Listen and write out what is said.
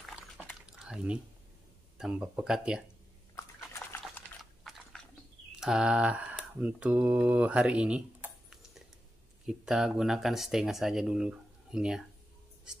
Nah, ini tambah pekat ya. Untuk hari ini kita gunakan setengah saja dulu ini ya,